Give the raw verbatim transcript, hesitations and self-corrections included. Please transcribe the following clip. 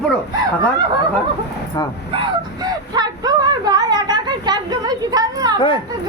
পড়ো আকার আকার হ্যাঁ। থাকতে হয় ভাই, একা একা চারটে বেশি খাবে। এই।